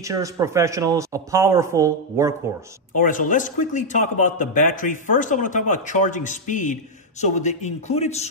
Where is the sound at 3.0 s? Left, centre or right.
Left.